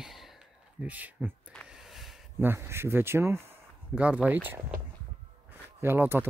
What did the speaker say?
Deci, da, și vecinul, gardul aici, i-a luat toată.